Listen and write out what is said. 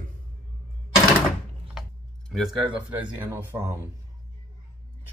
Yes, guys, I feel like the end of.